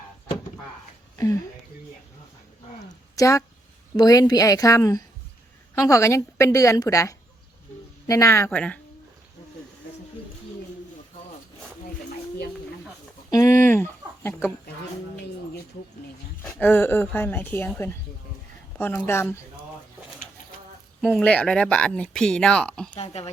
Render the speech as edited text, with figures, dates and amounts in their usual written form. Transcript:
จักบ่เห็นพี่ไอ้คำ ห้องขอยก็ยังเป็นเดือนผู้ใด ในนาข่อยนะ แล้วก็เห็นใน YouTube นี่นะ เออ ไฟไหม้เถียงเพิ่น พ่อน้องดำ มุงแล้วได้บาดนี่ พี่น้อง ตั้งแต่ว่า